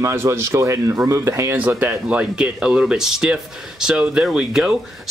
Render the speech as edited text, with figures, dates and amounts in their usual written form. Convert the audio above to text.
Might as well just go ahead and remove the hands, let that like get a little bit stiff. So there we go.